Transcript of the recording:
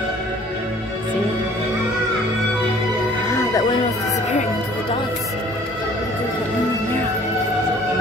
See it? Ah, that windmill's disappearing into the docks. Look at that windmill there.